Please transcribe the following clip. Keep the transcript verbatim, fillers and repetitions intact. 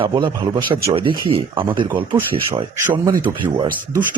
বলা ভালোবাসার জয় দেখিয়ে আমাদের গল্প শেষ হয়। সম্মানিত ভিউয়ার্স, দুষ্টু।